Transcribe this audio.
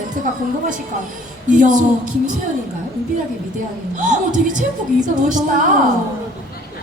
멘트가 궁금하실 것 같아요. 이야. 김수현인가요? 은빛하게 위대하게인가요? 되게 체육복 진짜 멋있다.